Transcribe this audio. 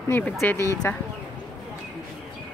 นี่เป็นเจดีย์จ้ะ